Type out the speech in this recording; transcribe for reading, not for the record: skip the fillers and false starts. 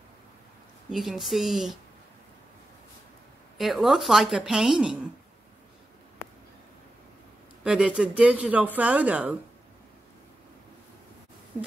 You can see it looks like a painting, but it's a digital photo.